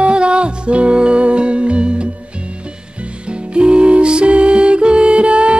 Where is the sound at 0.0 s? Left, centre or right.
Right.